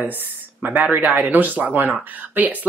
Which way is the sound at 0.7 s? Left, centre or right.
Right.